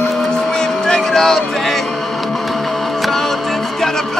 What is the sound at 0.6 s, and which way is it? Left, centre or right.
Music, centre.